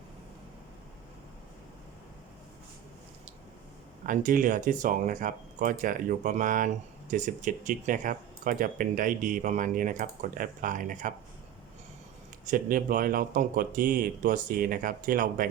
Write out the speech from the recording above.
อันที่เหลือที่ 2 นะครับ ก็จะอยู่ประมาณ 77 จิกนะครับ ก็จะเป็นไดดีประมาณนี้นะครับ กด apply นะครับ เสร็จเรียบร้อยเราต้องกดที่ตัว C นะครับ ที่เราแบ่ง